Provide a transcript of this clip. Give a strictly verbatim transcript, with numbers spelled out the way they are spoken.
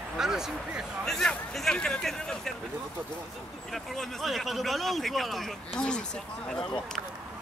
Ballon, s'il vous plaît. Réserve, réserve, capitaine, capitaine. Il a pas le droit de mettre. Oh, il n'y a pas de ballon ou quoi là? Ah, d'accord.